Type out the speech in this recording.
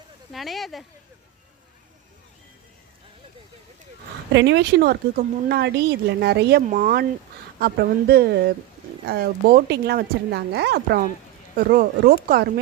நனையாத. Renovation ஒர்க்குக்கு முன்னாடி இதில் நிறைய மான், அப்புறம் வந்து போட்டிங்லாம் வச்சுருந்தாங்க. அப்புறம் ரோப் காருமே.